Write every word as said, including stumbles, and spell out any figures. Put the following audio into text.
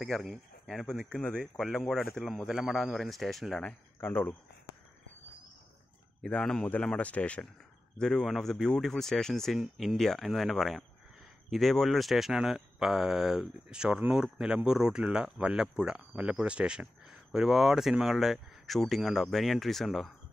ഇറങ്ങി. ഞാനിപ്പോൾ നിൽക്കുന്നത് കൊല്ലങ്കോട് അടുത്തുള്ള മുതലമട എന്ന് പറയുന്ന സ്റ്റേഷനിലാണ്. കണ്ടോളൂ, ഇതാണ് മുതലമട സ്റ്റേഷൻ. ഇതൊരു one of the beautiful stations in India എന്ന് തന്നെ പറയാം. ഇതേപോലുള്ളൊരു സ്റ്റേഷനാണ് ഷൊർണൂർ നിലമ്പൂർ റൂട്ടിലുള്ള വല്ലപ്പുഴ വല്ലപ്പുഴ സ്റ്റേഷൻ. ഒരുപാട് സിനിമകളുടെ ഷൂട്ടിംഗ് കണ്ടോ, ബനിയൻ ട്രീസ് കണ്ടോ.